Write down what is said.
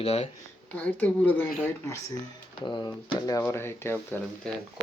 যায়। টাইট তো পুরো দামে টাইট মারছে। তাহলে আবার এই ট্যাপ দিলাম দেখেন।